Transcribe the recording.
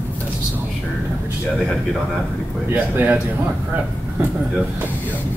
SSL coverage. Yeah, they had to get on that pretty quick. Yeah, they had to. Oh, crap. Yep. Yeah.